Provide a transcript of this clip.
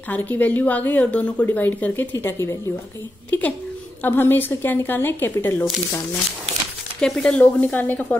Are की value आ गई और दोनों को डिवाइड करके थीटा की वैल्यू आ गई। ठीक है, अब हमें इसका क्या निकालना है, कैपिटल लॉग निकालना है। कैपिटल लॉग निकालने का।